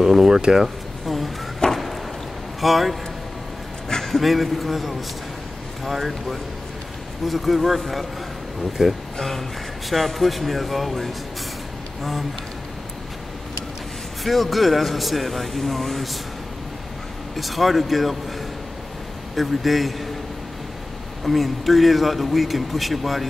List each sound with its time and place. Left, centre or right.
0.0 s speech: centre
1.0 s a sound: centre
2.6 s a man's voice: centre
7.2 s a man's voice: centre
8.8 s speech: centre
9.8 s a man's voice: centre
14.2 s a man's voice: centre
17.4 s a man's voice: centre
19.3 s a man's voice: centre
21.2 s a man's voice: centre